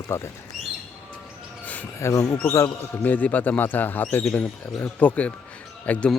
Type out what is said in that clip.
পাবেন। এবং উপকার, মেহেদি পাতা মাথা হাতে দিবেন, একদম।